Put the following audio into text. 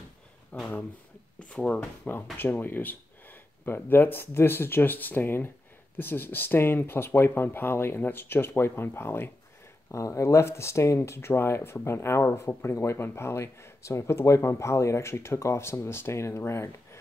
for, well, general use. But this is just stain. This is stain plus wipe on poly, and that's just wipe on poly. I left the stain to dry for about an hour before putting the wipe on poly. So when I put the wipe on poly, it actually took off some of the stain in the rag.